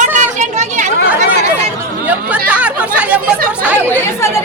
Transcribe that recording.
76 ವರ್ಷ, 80 ವರ್ಷ.